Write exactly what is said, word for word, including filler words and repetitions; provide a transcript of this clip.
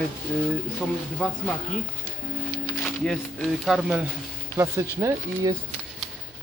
Y, Są dwa smaki. Jest y, karmel klasyczny i jest.